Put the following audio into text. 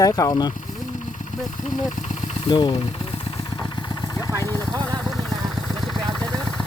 ช้เขานะ เม็ดที่เม็ด โดย เดี๋ยวไปนี่ละพ่อแล้วพวกนี้นะเราจะไปเอาแต่เด้อ